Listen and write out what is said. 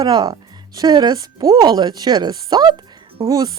Через поле, через сад.